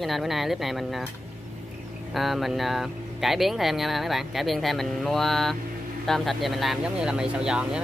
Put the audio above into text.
Cho nên bữa nay clip này mình cải biến thêm nha mấy bạn, cải biến thêm, mình mua tôm thịt về mình làm giống như là mì xào giòn vậy.